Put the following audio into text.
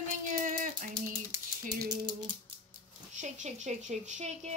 It. I need to shake, shake, shake, shake, shake it.